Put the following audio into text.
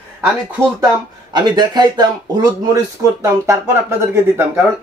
আমি খুলতাম, আমি দেখাইতাম, হলুদ মরিচ করতাম, তারপর আপনাদেরকে দিতাম। কারণ